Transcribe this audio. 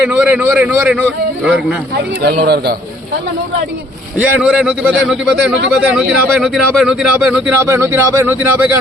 100 100 100 100 எவ்வளோ இருக்குண்ணா? 700 இருக்கா? ஐயா 100 110 110 110 140 140 140 140 140 140.